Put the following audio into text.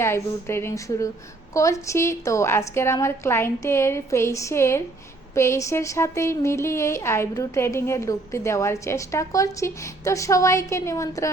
Eyebrow trading শুরু করছি। তো আজকের আমার ক্লায়েন্টের ফেসের সাথেই মিলিয়েই আইব্রো ট্রেডিংয়ের লুকটি দেওয়ার চেষ্টা করছি। তো সবাইকে নিমন্ত্রণ।